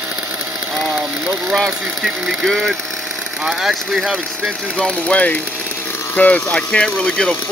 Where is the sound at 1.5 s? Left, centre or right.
Centre.